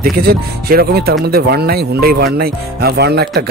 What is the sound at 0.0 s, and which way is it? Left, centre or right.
Speech, right.